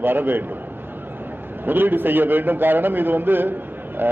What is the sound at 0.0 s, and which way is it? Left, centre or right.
Speech, right.